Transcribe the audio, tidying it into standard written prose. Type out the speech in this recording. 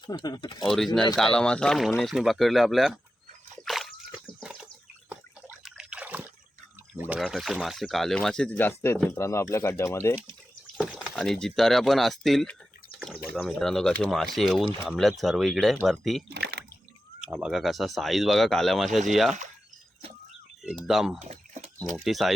Original काला मासा मोनेशने पकडले आपल्या. बघा कसे मासे, काले मासेच जास्त आहेत मित्रांनो आपल्या खड्ड्यामध्ये आणि जिताऱ्या पण असतील. बघा मित्रांनो, कसे मासे येऊन थांबल्यात सर्व इकडे वरती. हा बघा कसा साईज बघा काल्या माशाची, या एकदम मोठी साईज.